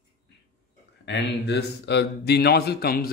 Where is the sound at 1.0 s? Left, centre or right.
Left.